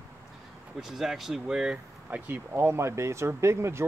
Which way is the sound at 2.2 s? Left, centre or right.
Right.